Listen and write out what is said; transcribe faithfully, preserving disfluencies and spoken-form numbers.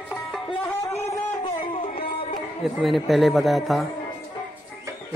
ये तो मैंने पहले बताया था।